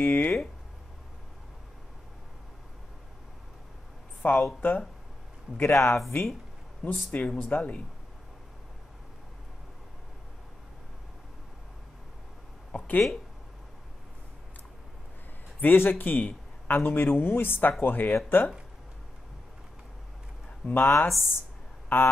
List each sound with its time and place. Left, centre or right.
0.0 s speech: left
4.2 s speech: left
5.6 s speech: left
6.8 s speech: left
7.3 s speech: left
12.7 s speech: left
15.6 s speech: left
20.7 s speech: left
21.1 s speech: left
21.8 s speech: left